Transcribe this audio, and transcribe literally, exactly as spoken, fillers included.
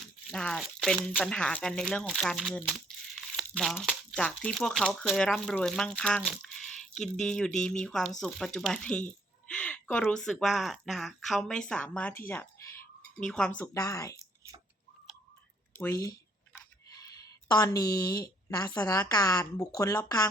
นะคะเป็นปัญหากันในเรื่องของการเงิน เนาะจากที่พวกเขาเคยร่ำรวยมั่งคั่ง กินดีอยู่ดีมีความสุขปัจจุบันนี้ ก็รู้สึกว่านะคะเขาไม่สามารถที่จะ มีความสุขได้ อุ๊ย ตอนนี้นะสถานการณ์บุคคลรอบข้าง